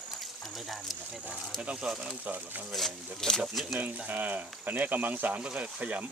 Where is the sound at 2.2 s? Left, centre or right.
Right.